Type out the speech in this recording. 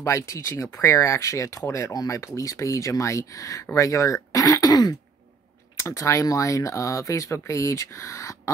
By teaching a prayer. Actually, I taught it on my police page and my regular timeline Facebook page.